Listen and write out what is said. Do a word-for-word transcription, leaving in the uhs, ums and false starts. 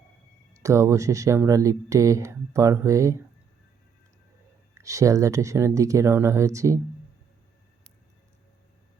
তো অবশেষে আমরা লিফটে পার হয়ে শিয়ালদা স্টেশনের দিকে রওনা হয়েছি।